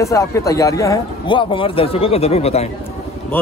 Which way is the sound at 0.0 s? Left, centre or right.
Centre.